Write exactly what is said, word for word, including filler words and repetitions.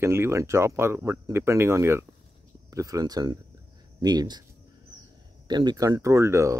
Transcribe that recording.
Can leave and chop, or but depending on your preference and needs, can be controlled. Uh,